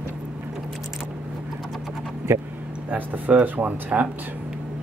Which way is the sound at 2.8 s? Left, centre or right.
Right.